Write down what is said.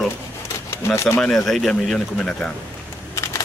Una thamani ya zaidi ya milioni 15.